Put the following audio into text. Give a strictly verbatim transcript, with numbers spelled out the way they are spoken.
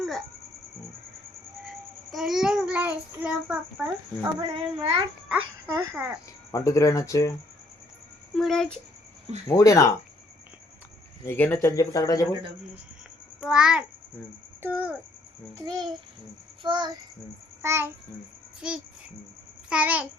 Telling class no papa. Open mat. One two three అనొచ్చు. మూడు. మూడేనా? నీకెన్ని వచ్చు అని చెప్పు, తగడా చెప్పు. One, um, two, um, three, um, four, um, five, um, six, um. Seven.